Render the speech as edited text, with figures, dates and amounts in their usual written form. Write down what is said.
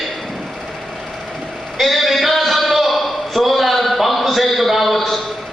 ఇది వికాసంలో సోలార్ పంపు సెట్లు కావచ్చు.